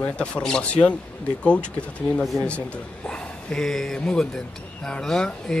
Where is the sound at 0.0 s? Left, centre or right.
Centre.